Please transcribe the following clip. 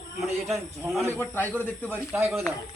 মানে এটা আমি একবার ট্রাই করে দেখতে পারি। ট্রাই করে দেখো।